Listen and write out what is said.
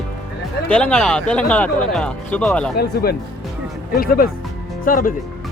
Telangana, Telangana, Telangana. सुबह वाला। कल सुबह, कल सुबह 4 बजे।